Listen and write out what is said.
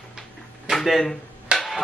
And then,